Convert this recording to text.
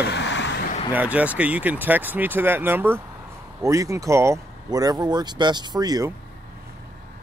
Now, Jessica, you can text me to that number or you can call, whatever works best for you.